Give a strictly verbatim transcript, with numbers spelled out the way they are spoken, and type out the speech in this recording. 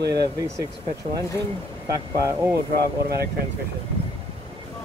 Litre V six petrol engine backed by all-wheel drive automatic transmission.